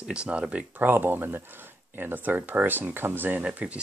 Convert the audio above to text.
It's not a big problem. And the third person comes in at 50.